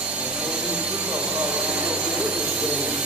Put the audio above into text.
Ol büyük bir